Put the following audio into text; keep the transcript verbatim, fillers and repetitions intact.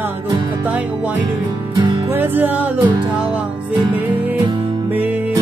ကိုအတိုင်းအဝိုင်းတွေခွဲခြားလို့ထားပါစေမေမေ။